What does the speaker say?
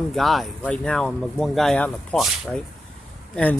Guy right now. I'm the one guy out in the park, right? And